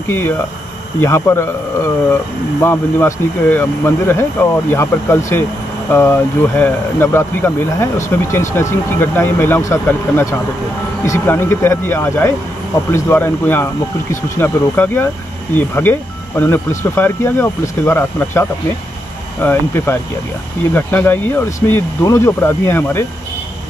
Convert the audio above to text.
कि यहाँ पर माँ विंध्यवासिनी के मंदिर है और यहाँ पर कल से जो है नवरात्रि का मेला है, उसमें भी चेन स्नैचिंग की घटना ये महिलाओं के साथ कारित करना चाहते थे। इसी प्लानिंग के तहत ये आज आए और पुलिस द्वारा इनको यहाँ मुखबिर की सूचना पर रोका गया। ये भगे और उन्होंने पुलिस पर फायर किया गया और पुलिस के द्वारा आत्मरक्षार्थ अपने इन पर फायर किया गया। ये घटना आई है और इसमें ये दोनों जो अपराधी हैं हमारे।